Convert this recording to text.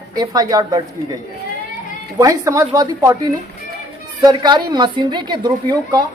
FIR दर्ज की गई है। वहीं समाजवादी पार्टी ने सरकारी मशीनरी के दुरुपयोग का